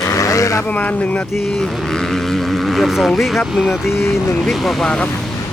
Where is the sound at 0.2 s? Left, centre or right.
Left.